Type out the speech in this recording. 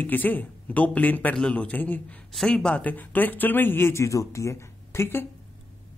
तरीके से दो प्लेन पैरेलल हो जाएंगे, सही बात है। तो एक्चुअल में ये चीज होती है, ठीक है।